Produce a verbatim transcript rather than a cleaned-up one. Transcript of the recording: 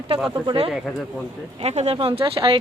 এটা কত করে? এক হাজার পঞ্চাশ। এক হাজার পঞ্চাশ। আর।